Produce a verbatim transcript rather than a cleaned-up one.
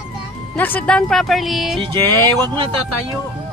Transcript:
Nak, sit down properly. C J, wag mo na tatayo.